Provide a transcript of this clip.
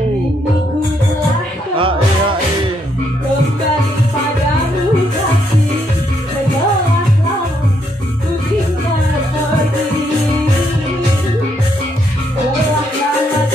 Kembali padamu kasih, setelah lama ku tinggal pergi. Telah lama.